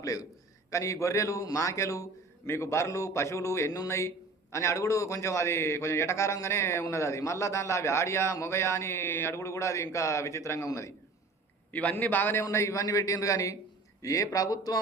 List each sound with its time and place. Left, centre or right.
0.0 s a man's voice: left
11.7 s a man's voice: centre; by 14.8 s left